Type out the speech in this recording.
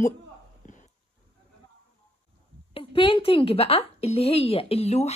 ال painting بقى اللي هي اللوحة.